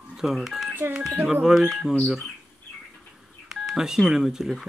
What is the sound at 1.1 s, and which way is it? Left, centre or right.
Speech, right.